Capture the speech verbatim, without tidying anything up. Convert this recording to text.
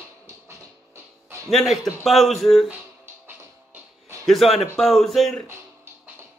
Een echte poser. Je bent een poser.